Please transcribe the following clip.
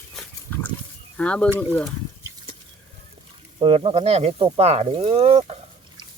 หาเบิ่งเอือ เปิดมันก็แนมเห็นตัวป้าเด้อ